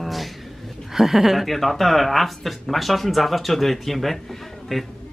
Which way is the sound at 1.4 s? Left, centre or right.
Centre.